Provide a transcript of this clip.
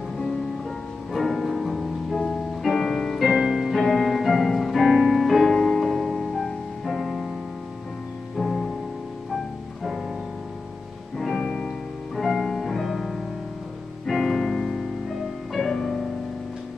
(no speech)